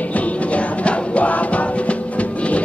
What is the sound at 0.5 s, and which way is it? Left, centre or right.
Music, left.